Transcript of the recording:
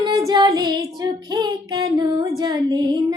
জলে চোখে কেন জলে না।